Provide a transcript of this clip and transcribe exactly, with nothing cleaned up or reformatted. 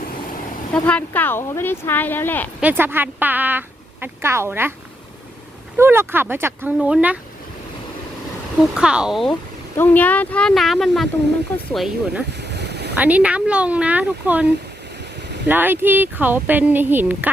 สะพานเก่าเขาไม่ได้ใช้แล้วแหละ เป็นสะพานปลาอันเก่านะ ดูเราขับมาจากทางนู้นนะ ภูเขา ตรงเนี้ยถ้าน้ำมันมาตรงนั้นก็สวยอยู่นะ อันนี้น้ำลงนะทุกคน แล้วไอ้ที่เขาเป็นหินกั้น